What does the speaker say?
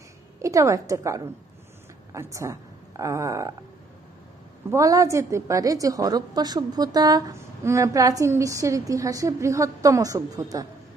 এটাও একটা কারণ। আচ্ছা, বলা যেতে পারে যে হরপ্পা সভ্যতা প্রাচীন বিশ্বের ইতিহাসে বৃহত্তম সভ্যতা।